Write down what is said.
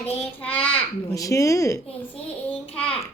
ดีค่ะ หนูชื่อ หนูชื่ออิงค่ะ。